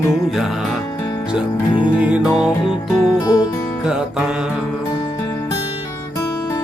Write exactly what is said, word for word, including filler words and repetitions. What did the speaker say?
หนูอยากจะมีน้องตุ๊กตา